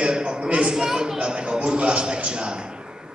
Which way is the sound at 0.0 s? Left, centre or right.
Right.